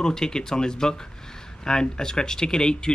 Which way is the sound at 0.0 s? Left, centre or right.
Centre.